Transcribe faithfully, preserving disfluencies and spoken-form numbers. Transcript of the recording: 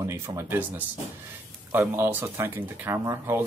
Money for my business. I'm also thanking the camera holder.